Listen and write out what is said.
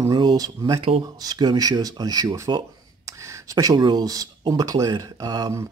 Rules: Metal, Skirmishers and Surefoot. Special rules: Umberclade.